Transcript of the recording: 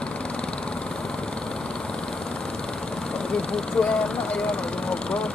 Kok iki pucuk enak ya ono sing ngobat.